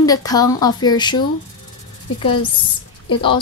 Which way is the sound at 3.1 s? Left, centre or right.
Centre.